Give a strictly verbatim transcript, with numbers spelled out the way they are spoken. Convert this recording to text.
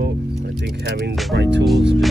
I think having the right tools.